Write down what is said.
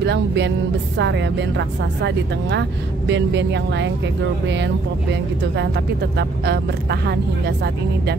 Bilang band besar ya, band raksasa di tengah band-band yang lain kayak girl band, pop band gitu kan, tapi tetap bertahan hingga saat ini. Dan